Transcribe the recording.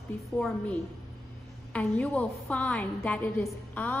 before me, and you will find that it is I.